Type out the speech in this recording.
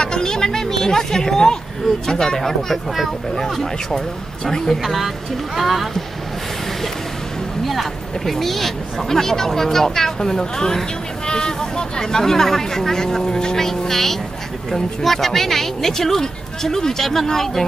ตรงนี้มันไม่มีรถเชียงรุ้ง 喺晒地下冇逼冇逼冇逼咧，買菜咯，買嘢。一片我要落 Terminal 2，Terminal 2，跟住就你切路唔使乜嗌。應。